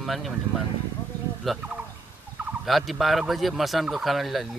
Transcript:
मान्ने भने मान्ने। ल राति 12 बजे मसानको खाना।